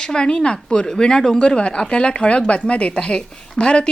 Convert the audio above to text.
आकाशवाणी नागपूर, वीणा डोंगरवार आपल्याला ठळक बातम्या देत आहे. भारतीय.